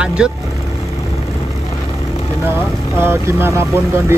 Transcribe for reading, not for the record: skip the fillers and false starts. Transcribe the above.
Lanjut. Gimana pun kondisi.